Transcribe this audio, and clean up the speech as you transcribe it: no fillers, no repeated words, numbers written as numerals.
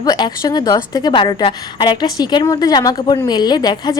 একসঙ্গে 10 থেকে 12টা। আর একটা শিকের মধ্যে জামা কাপড় মেললে দেখা যায়।